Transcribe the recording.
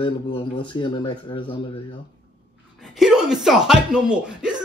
Available, and we'll see you in the next Arizona video. He don't even sound hype no more. This